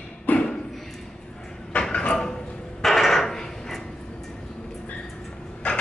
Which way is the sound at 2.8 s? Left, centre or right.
Centre.